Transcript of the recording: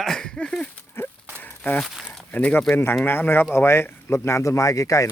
อันนี้ก็เป็นถังน้ำนะครับ เอาไว้รดน้ำต้นไม้ใกล้ๆ